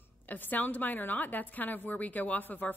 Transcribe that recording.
of sound mind or not. That's kind of where we go off of our